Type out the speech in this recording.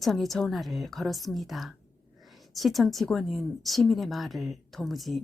시청에 전화를 걸었습니다. 시청 직원은 시민의 말을 도무지